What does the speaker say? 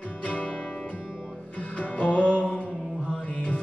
Oh, honey.